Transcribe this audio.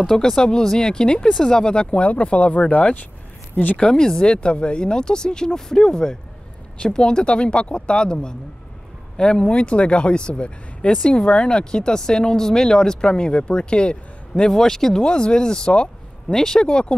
Eu tô com essa blusinha aqui, nem precisava estar com ela, pra falar a verdade. E de camiseta, velho. E não tô sentindo frio, velho. Tipo, ontem eu tava empacotado, mano. É muito legal isso, velho. Esse inverno aqui tá sendo um dos melhores pra mim, velho. Porque nevou acho que duas vezes só. Nem chegou a